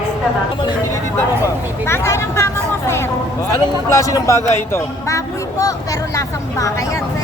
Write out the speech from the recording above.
Ano yung tinitinda mo, ma'am? Baga ng mama mo, sir. Oh, anong klase ng bagay ito? Baboy po, pero lasang baka yan, sir.